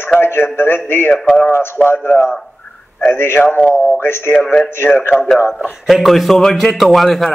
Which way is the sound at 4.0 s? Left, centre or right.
Left.